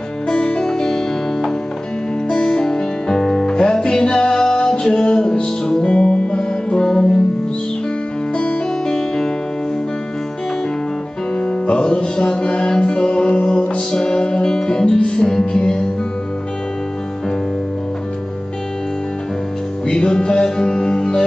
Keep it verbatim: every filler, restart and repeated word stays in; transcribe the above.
Happy now, just to warm my bones. All the flatline thoughts I've been thinking. Weave a pattern.